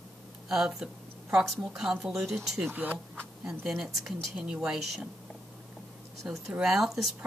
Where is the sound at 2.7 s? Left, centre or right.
Right.